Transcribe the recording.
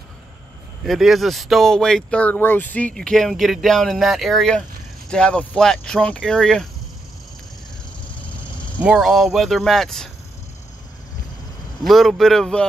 It is a stowaway third row seat. You can get it down in that area to have a flat trunk area. More all-weather mats. Little bit of